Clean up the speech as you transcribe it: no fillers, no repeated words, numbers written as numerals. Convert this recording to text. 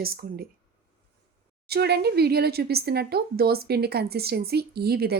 చేసుకోండి. చూడండి, వీడియోలో చూపిస్తున్నట్టు దోస పిండి కన్సిస్టెన్సీ ఈ విధంగా.